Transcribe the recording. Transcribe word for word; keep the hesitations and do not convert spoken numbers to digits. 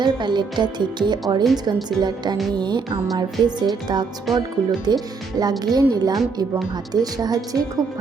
প্যালেটটা থেকে অরেঞ্জ কনসিলারটা নিয়ে আমার ফেসের দাগ স্পটগুলোতে লাগিয়ে নিলাম এবং হাতের সাহায্যে খুব।